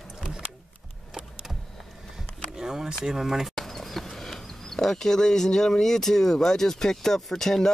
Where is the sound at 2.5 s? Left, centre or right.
Right.